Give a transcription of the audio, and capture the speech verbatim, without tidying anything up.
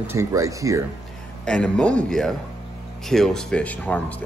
Tank right here. And ammonia kills fish and harms them.